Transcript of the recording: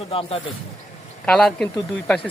দামটা বেশি। কালার কিন্তু দুই পাশে।